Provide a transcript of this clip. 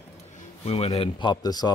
We went ahead and popped this off.